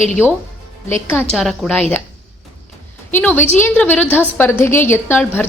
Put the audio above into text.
ಎಳೆಯೋ ಲೆಕ್ಕಾಚಾರ ಕೂಡ ಇದೆ. ಇನ್ನು ವಿಜಯೇಂದ್ರ ವಿರುದ್ಧ ಸ್ಪರ್ಧೆಗೆ ಯತ್ನಾಳ್.